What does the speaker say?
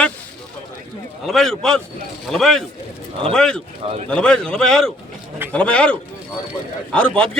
45 రూపాయలు, 45, 45, 45, 46, 46, 6 25.